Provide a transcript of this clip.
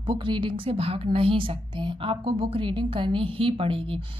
Book reading से भाग नहीं सकते हैं, आपको बुक रीडिंग करनी ही पड़ेगी।